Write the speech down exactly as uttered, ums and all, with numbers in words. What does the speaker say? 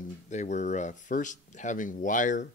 They were uh, first having wire.